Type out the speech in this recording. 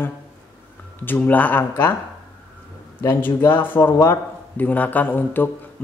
Jumlah angka, dan juga forward digunakan untuk